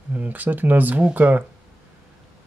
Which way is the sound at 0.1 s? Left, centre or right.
Right.